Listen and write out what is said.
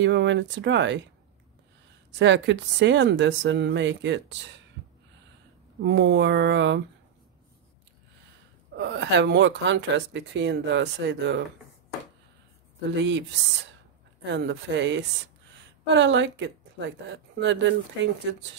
Even when it's dry. So I could sand this and make it more, have more contrast between the, say, the leaves and the face. But I like it like that. And I didn't paint it.